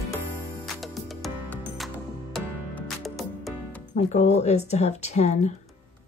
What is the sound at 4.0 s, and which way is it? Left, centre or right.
Speech, left.